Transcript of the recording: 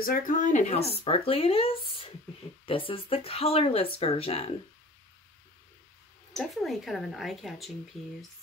Zircon and how sparkly it is. This is the colorless version. Definitely kind of an eye-catching piece.